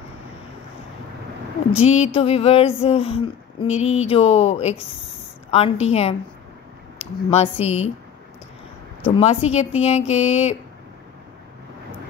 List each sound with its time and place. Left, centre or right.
1.7 s speech: left
7.2 s speech: left
9.2 s speech: left